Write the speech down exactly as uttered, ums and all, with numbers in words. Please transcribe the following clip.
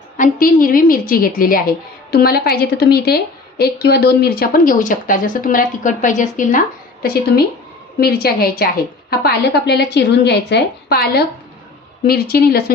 आणि तीन हिरवी मिरची घेतलेली आहे. तुम्हाला पाहिजे तर तुम्ही इथे एक किंवा दोन मिरच्या पण घेऊ शकता. जसं तुम्हाला तिखट पाहिजे असतील ना तसे तुम्ही मिरच्या घ्यायच्या आहेत. हा पालक आपल्याला चिरून घ्यायचा आहे. पालक, मिरची आणि लसूण.